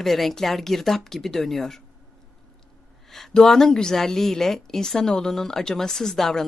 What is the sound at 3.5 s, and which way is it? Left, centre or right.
A woman's voice, centre.